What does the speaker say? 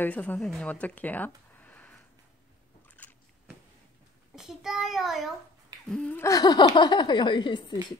의사 선생님 어떡해요? 기다려요. 여유 있으시다.